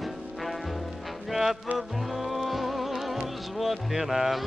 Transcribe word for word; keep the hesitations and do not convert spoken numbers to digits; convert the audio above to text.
Got the blues, what can I